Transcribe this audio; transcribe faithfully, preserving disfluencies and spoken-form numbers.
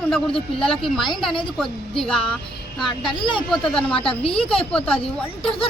ఉండకూడదు. పిల్లలకి మైండ్ అనేది కొద్దిగా డల్ అయిపోతుంది అనమాట, వీక్ అయిపోతుంది, ఒంటరితనం.